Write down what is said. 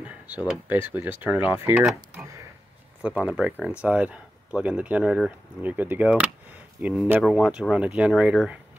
So they'll basically just turn it off here, flip on the breaker inside, plug in the generator, and you're good to go. You never want to run a generator.